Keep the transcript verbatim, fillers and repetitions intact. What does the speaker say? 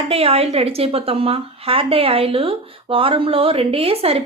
Dye oil ready చేయపోతామ్మా. Hair dye oil వారంలో రెండేసారి.